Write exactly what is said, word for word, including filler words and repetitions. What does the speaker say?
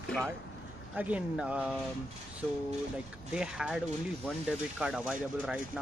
Card. Again, um, so like they had only one debit card available right now.